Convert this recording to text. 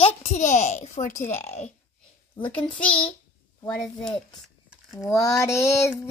Get today for today. Look and see. What is it? What is